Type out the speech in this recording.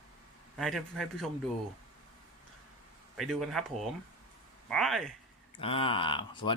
ให้ผู้ชมดู ไปดูกันครับผม ไป สวัส